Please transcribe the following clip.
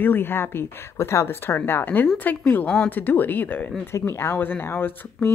Really happy with how this turned out. And it didn't take me long to do it either. It didn't take me hours and hours. It took me